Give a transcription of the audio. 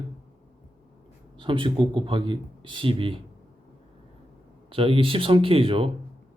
39 곱하기 12. 자, 이게 13K죠.